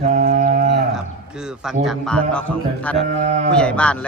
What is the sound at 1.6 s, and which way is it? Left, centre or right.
A man's voice, centre.